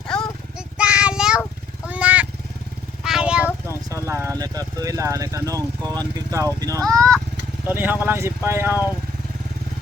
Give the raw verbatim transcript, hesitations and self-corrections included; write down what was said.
เอาตาเร็วผมนะ ตาเร็ว กับน้องสลาแล้วก็เคยลาแล้วก็น้องกรคือเก่าพี่น้อง ตอนนี้เรากำลังสิไปเอา